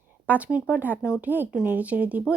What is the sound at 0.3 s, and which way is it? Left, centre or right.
Speech, right.